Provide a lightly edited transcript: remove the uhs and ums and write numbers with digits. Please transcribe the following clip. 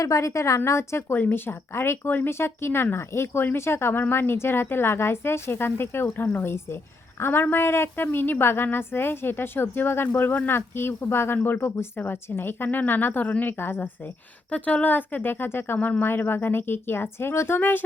বাড়িতে রান্না হচ্ছে কলমি শাক। আর এই কলমি শাক কিনা না, এই কলমি শাক আমার মা নিজের হাতে লাগাইছে, সেখান থেকে উঠানো হয়েছে। আমার মায়ের একটা মিনি বাগান আছে, সেটা সবজি বাগান বলবো না কি বাগান বলবো বুঝতে পারছি না। এখানে নানা ধরনের গাছ আছে। তো চলো আজকে দেখা যাক আমার মায়ের বাগানে কি কি আছে। প্রথমে।